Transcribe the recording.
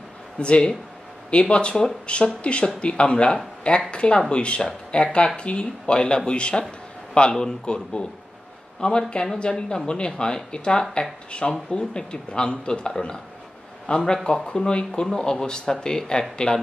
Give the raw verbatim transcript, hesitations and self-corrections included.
যে এবছর সত্যি সত্যি আমরা একলা বৈশাখ, একাকী পয়লা বৈশাখ পালন করব। আমার কেন জানি না মনে হয় এটা একটা সম্পূর্ণ একটি ভ্রান্ত ধারণা। আমরা কখনোই কোনো অবস্থাতে একলা।